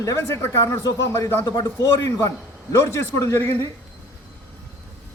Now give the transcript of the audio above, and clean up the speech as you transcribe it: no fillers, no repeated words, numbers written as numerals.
11 seater corner sofa మరియు దాంతోపాటు 4 in 1 load చేసుకోవడం జరిగింది.